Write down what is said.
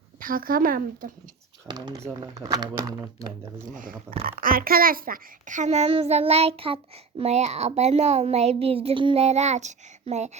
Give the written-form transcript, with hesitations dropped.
Takamamdım. Kanalımıza like atmayı, abone olmayı unutmayın da kızım, hadi kapatalım. Arkadaşlar, kanalımıza like atmayı, abone olmayı, bildirimleri açmayı.